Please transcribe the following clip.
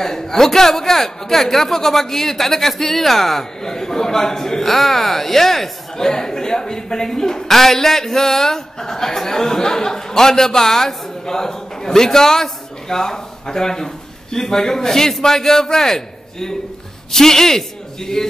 Bukan, bukan. Bukan. Kenapa kau bagi ni? Tak ada kat skrip ni dah. Ah, yes. I let her on the bus because Ada banyak. She's my girlfriend. She's my girlfriend. She is. She is.